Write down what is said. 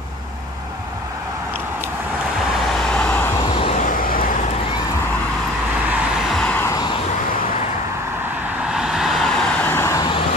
(no speech)